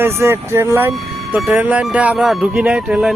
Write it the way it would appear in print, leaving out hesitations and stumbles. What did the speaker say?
হয়েছে train line. তো train লাইনটা আমরা ঢুকি নাই, ট্রেন লাইন।